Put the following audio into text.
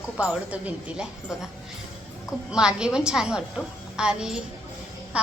खूप आवडतो भिंतीला. बघा, खूप मागे पण छान वाटतो आणि.